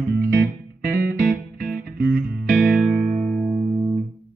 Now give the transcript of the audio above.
(no speech)